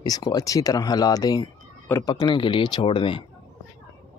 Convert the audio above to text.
इसको अच्छी तरह हिला दें और पकने के लिए छोड़ दें।